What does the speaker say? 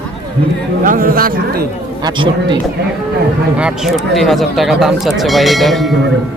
68। 68,000 টাকা দাম চাচ্ছে ভাই এটার।